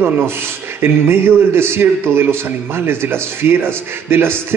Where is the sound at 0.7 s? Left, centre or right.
Right.